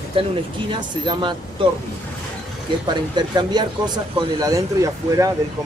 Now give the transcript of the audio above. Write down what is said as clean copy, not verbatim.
Está en una esquina, se llama Torni, que es para intercambiar cosas con el adentro y afuera del.